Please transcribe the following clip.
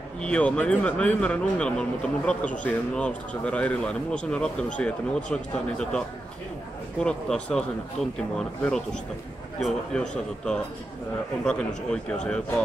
Joo, mä ymmärrän ongelman, mutta mun ratkaisu siihen on aavistuksen verran erilainen. Mulla on sellainen ratkaisu siihen, että me voitaisiin oikeastaan niin, korottaa sellaisen tonttimaan verotusta, jossa on rakennusoikeus ja joka